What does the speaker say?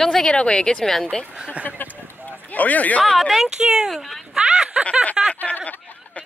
검정색이라고 얘기해주면 안 돼? Oh yeah. 아, thank you.